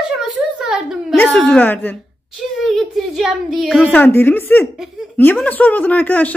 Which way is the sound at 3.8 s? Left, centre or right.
Left.